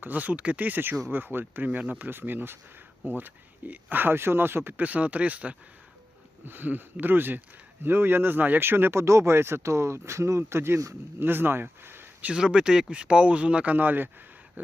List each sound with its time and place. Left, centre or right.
0.0 s speech: right
4.8 s speech: right
6.4 s speech: right
9.0 s speech: right
11.2 s speech: right
12.3 s speech: centre
13.7 s speech: right